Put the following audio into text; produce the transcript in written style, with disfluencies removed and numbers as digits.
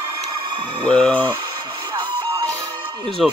Well, That was not good. it's okay.